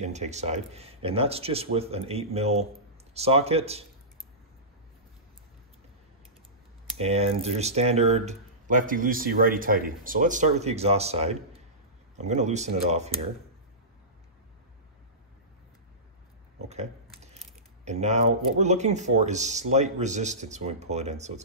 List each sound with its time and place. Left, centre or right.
0.0 s speech: right
7.0 s speech: centre
16.6 s a sound: centre
17.8 s speech: right